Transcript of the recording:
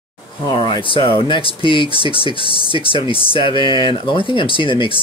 All right, so next peak, 677. The only thing I'm seeing that makes